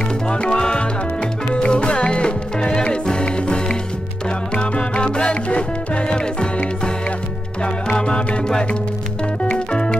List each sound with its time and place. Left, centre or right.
0.3 s music: left
7.6 s music: left
9.7 s music: left